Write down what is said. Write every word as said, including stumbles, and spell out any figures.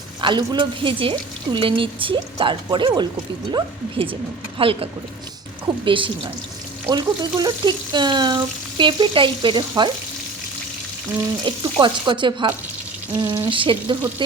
আলুগুলো ভেজে তুলে নিচ্ছি, তারপরে ওলকপিগুলো ভেজে নেব হালকা করে, খুব বেশি নয়। ওলকপিগুলো ঠিক পেঁপে টাইপের হয়, একটু কচকচে ভাব, সেদ্ধ হতে।